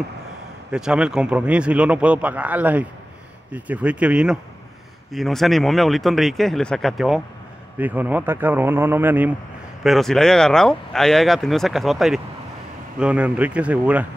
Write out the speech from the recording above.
Échame el compromiso y luego no puedo pagarla. Y que fue y que vino. Y no se animó mi abuelito Enrique, le sacateó. Dijo, no, está cabrón, no, no me animo. Pero si la haya agarrado, ahí haya tenido esa casota. Y don Enrique Segura.